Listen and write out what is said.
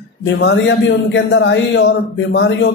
बीमारियां भी उनके अंदर आई और बीमारियों।